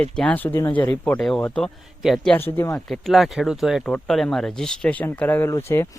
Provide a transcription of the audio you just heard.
ત્યાં સુધીનો જે રિપોર્ટ એવો હતો કે અત્યાર સુધીમાં કેટલા ખેડૂતોએ ટોટલ એમાં રજિસ્ટ્રેશન કરાવેલું છે.